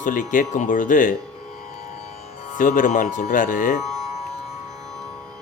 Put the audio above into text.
சொல்லி கேட்கும் பொழுது சிவபெருமான் சொல்றாரு.